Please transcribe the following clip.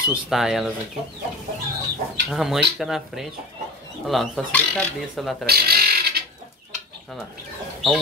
Assustar elas aqui. A mãe fica na frente. Olha lá, só se vê cabeça lá atrás. Olha lá. Olha lá.